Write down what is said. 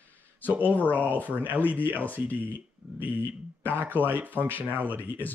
So overall, for an LED LCD, the backlight functionality is